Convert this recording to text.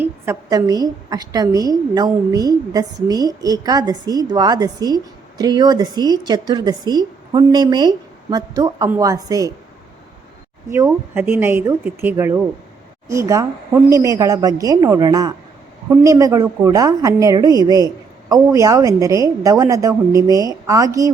ಸಪ್ತಮಿ, ಅಷ್ಟಮಿ, ನವಮಿ, ದಶಮಿ, ಏಕಾದಶಿ, ದ್ವಾದಶಿ, ತ್ರಯೋದಶಿ, ಚತುರ್ದಶಿ, ಹುಣ್ಣಿಮೆ ಮತ್ತು ಅಮಾವಾಸ್ಯೆ. ಇವು 15 ತಿಥಿಗಳು. ಈಗ ಹುಣ್ಣಿಮೆಗಳ ಬಗ್ಗೆ ನೋಡೋಣ. ಹುಣ್ಣಿಮೆಗಳು ಕೂಡ 12 ಇವೆ. ಅವು ಯಾವೆಂದರೆ ದವನದ ಹುಣ್ಣಿಮೆ, ಆಗಿ.